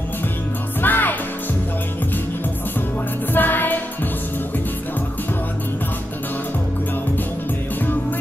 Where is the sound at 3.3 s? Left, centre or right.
Left.